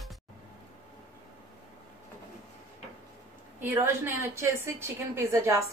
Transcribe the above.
ఈరోజు నేను వచ్చేసి చికెన్ పిజ్జా చేస్తున్నాను.